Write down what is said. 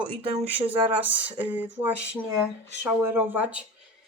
Idę się zaraz właśnie showerować.